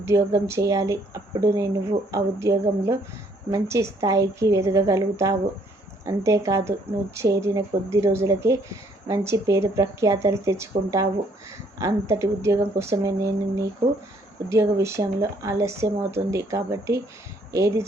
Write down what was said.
ఉద్యోగం చేయాలి. అప్పుడే నువ్వు ఆ ఉద్యోగంలో మంచి స్థాయికి ఎదగగలుగుతావు. అంతేకాదు, నువ్వు చేరిన కొద్ది రోజులకే మంచి పేరు ప్రఖ్యాతలు తెచ్చుకుంటావు. అంతటి ఉద్యోగం కోసమే నేను నీకు ఉద్యోగ విషయంలో ఆలస్యం అవుతుంది కాబట్టి ఏది.